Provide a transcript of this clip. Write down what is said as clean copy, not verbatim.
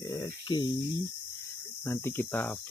Oke, nanti kita.